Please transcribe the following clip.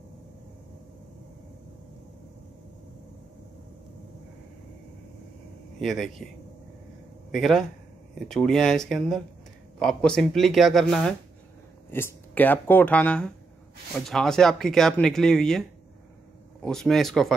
ये देखिए, दिख रहा है, ये चूड़ियाँ हैं इसके अंदर। तो आपको सिंपली क्या करना है, इस कैप को उठाना है और जहाँ से आपकी कैप निकली हुई है उसमें इसको।